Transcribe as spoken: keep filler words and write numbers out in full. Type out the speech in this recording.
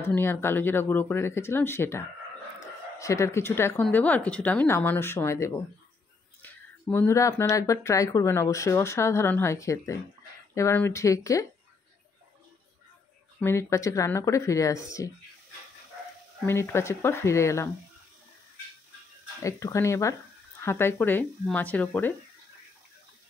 ধনিয়া আর কালো জিরা গুঁড়ো করে রেখেছিলাম সেটা, সেটার কিছুটা এখন দেবো আর কিছুটা আমি নামানোর সময় দেব। বন্ধুরা, আপনারা একবার ট্রাই করবেন অবশ্যই, অসাধারণ হয় খেতে। এবার আমি ঢেকে মিনিট পাঁচেক রান্না করে ফিরে আসছি। মিনিট পাঁচেক পর ফিরে এলাম। একটুখানি এবার হাতায় করে মাছের ওপরে।